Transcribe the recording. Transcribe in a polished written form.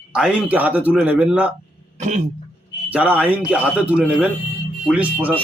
আইনকে হাতে তুলে নেবেন না। যারা আইনকে হাতে তুলে নেবেন, পুলিশ প্রশাসন।